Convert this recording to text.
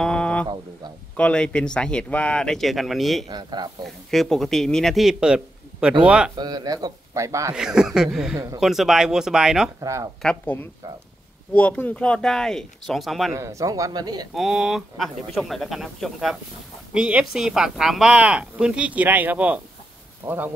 เฝ้าดูเขา ก็เลยเป็นสาเหตุว่าได้เจอกันวันนี้ ครับผม คือปกติมีหน้าที่เปิดรั้ว เปิดแล้วก็ไปบ้านเลย คนสบายวัวสบายเนาะ ครับ ครับผม ครับ วัวเพิ่งคลอดได้2-3 วัน 2 วันวันนี้ อ๋ออ่ะเดี๋ยวไปชมหน่อยแล้วกันนะผู้ชมครับ มี FC ฝากถามว่าพื้นที่กี่ไร่ครับพ่อ อ๋อทาง